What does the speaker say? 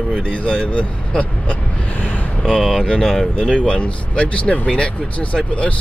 It is. Oh, I don't know. The new ones, they've just never been accurate since they put those